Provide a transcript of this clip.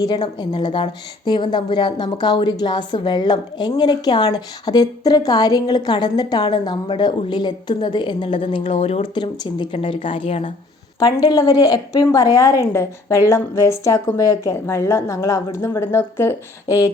തീരണം എന്നുള്ളതാണ്. ദൈവം തമ്പുരാൻ നമുക്ക് ആ ഒരു ഗ്ലാസ് വെള്ളം എങ്ങനെയൊക്കെയാണ്, അത് എത്ര കാര്യങ്ങൾ കടന്നിട്ടാണ് നമ്മുടെ ഉള്ളിലെത്തുന്നത് എന്നുള്ളത് നിങ്ങൾ ഓരോരുത്തരും ചിന്തിക്കേണ്ട ഒരു കാര്യമാണ്. പണ്ടുള്ളവർ എപ്പോഴും പറയാറുണ്ട്, വെള്ളം വേസ്റ്റാക്കുമ്പോഴൊക്കെ വെള്ളം ഞങ്ങൾ അവിടുന്നും ഇവിടുന്നൊക്കെ.